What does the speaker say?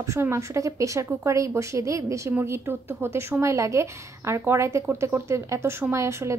সবসময় মাংসটাকে প্রেশার কুকারেই বসিয়ে দিই। দেশি মুরগি একটু হতে সময় লাগে, আর কড়াইতে করতে করতে এত সময় আসলে।